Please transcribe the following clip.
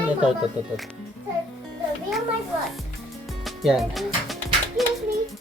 Ito, ito, ito, ito. To reveal my blood. Yan. Excuse me.